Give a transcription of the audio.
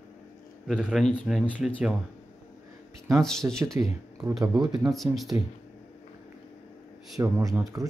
Предохранительная не слетела. 15,64. Круто, было 15,73. Все, можно откручивать.